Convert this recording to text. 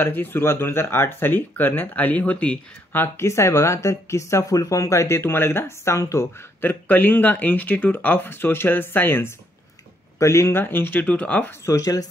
सुरुवात 2008 साली करण्यात आली होती. हा किस आहे बघा, तर किसचा फुल फॉर्म काय ते तुम्हाला एकदा सांगतो. तर Kalinga Institute of Social Science, Kalinga Institute of Social.